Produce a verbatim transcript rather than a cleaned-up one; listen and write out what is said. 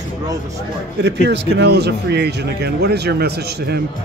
To grow the sport. It appears Canelo's a free agent again. What is your message to him?